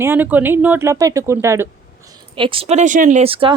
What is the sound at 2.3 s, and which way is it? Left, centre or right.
Speech, right.